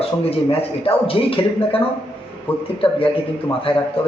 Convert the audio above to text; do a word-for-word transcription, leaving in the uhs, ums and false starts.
সঙ্গে যে ম্যাচ, এটাও যেই খেলুক না কেন, প্রত্যেকটা প্লেয়ারকে কিন্তু মাথায় রাখতে হবে।